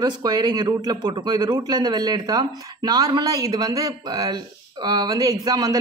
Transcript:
Square இங்கே ரூட்டில் போட்டிருக்கோம். இது ரூட்லேருந்து வெளில எடுத்தால் நார்மலாக இது வந்து எக்ஸாம் வந்து.